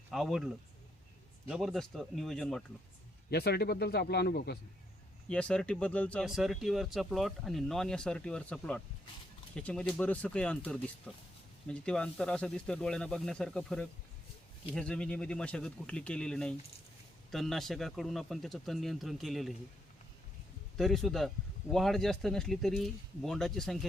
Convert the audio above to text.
आवडलं, जबरदस्त नियोजन वाटलं. SRT बद्दलचा आपला अनुभव कसा? SRTबद्दलचा, SRTवरचा प्लॉट आणि नॉन SRTवरचा प्लॉट ह्याच्यामध्ये बरंचसं काही अंतर दिसतं. म्हणजे ते अंतर असं दिसतं, डोळ्यांना बघण्यासारखं फरक की ह्या जमिनीमध्ये मशागत कुठली केलेली नाही, तणनाशकाकडून आपण त्याचं तण नियंत्रण केलेलं आहे, तरीसुद्धा वाढ जास्त नसली तरी बोंडाची संख्या.